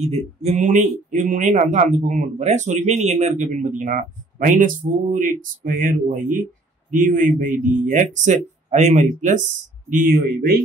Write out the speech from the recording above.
இது மூணையும் நான் வந்து அந்த பக்கம் கொண்டு போகிறேன். ஸோ ரிமைனிங் என்ன இருக்குது அப்படின்னு பார்த்தீங்கன்னா minus 4x square y dy by dx, அதே மாதிரி plus dy by.